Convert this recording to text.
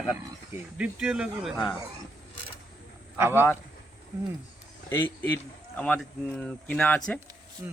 থেকে। Deep tubewell করে। হ্যাঁ, আবার এই আমার কিনা আছে।